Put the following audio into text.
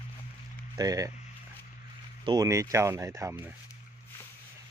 แต่ ตู้นี้เจ้าไหนทำเนี่ย